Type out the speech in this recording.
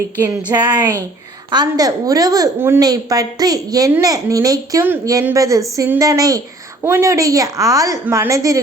இருக்கின்றாய். அந்த உறவு உன்னை பற்றி என்ன நினைக்கும் என்பது சிந்தனை உன்னுடைய ஆள் மனதிற்கு.